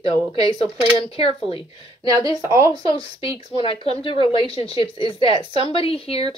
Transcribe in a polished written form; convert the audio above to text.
Though, okay? So plan carefully. Now, this also speaks when I come to relationships is that somebody here